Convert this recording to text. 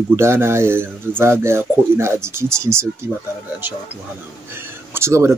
Gudana ya zagaya ko ina a jiki cikin sauƙi ba tare da an sha wata wahala ba. Ku ci gaba da.